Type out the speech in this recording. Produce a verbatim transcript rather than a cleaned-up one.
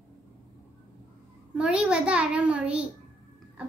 மொழிவது அறமொழி.